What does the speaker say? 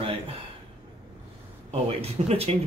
Right. Oh wait, do you want to change?